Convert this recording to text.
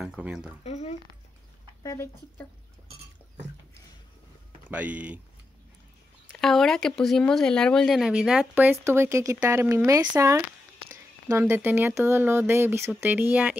Están comiendo. Provechito. Bye. Ahora que pusimos el árbol de Navidad, pues tuve que quitar mi mesa donde tenía todo lo de bisutería.